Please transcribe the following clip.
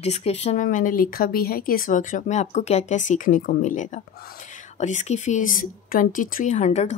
Description में मैंने लिखा भी है कि इस वर्कशॉप में आपको क्या क्या सीखने को मिलेगा। और इसकी फ़ीस 2300।